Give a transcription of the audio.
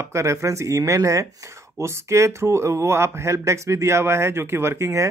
आपका reference email है उसके थ्रू वो आप हेल्प डेस्क भी दिया हुआ है जो कि वर्किंग है।